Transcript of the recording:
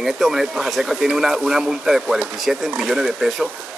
En este momento JASECO tiene una multa de 47 millones de pesos.